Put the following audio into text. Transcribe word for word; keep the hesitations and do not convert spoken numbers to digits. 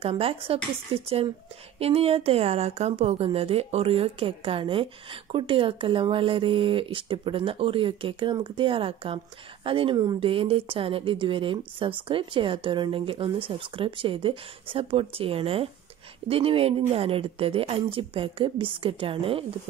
Welcome back Soppi's Kitchen. ഇന്ന് ഞാൻ തയ്യാറാക്കാൻ പോകുന്നത് ഒറിയോ കേക്കാണ്. കുട്ടികൾക്കെല്ലാം വളരെ ഇഷ്ടപ്പെടുന്ന ഒറിയോ കേക്ക് നമുക്ക് തയ്യാറാക്കാം. അതിനു മുമ്പ് എന്റെ ചാനൽ ഇതുവരെയും സബ്സ്ക്രൈബ് ചെയ്യാത്തവരുണ്ടെങ്കിൽ ഒന്ന് സബ്സ്ക്രൈബ് ചെയ്ത് സപ്പോർട്ട് ചെയ്യണേ. ഇതിനു വേണ്ടി ഞാനെടുത്തത് അഞ്ച് പാക്ക് ബിസ്ക്കറ്റാണ്. ഇത്.